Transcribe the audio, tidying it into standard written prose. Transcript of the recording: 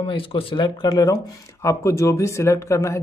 मैं इसको सिलेक्ट कर ले रहा हूँ। आपको जो भी सिलेक्ट करना है।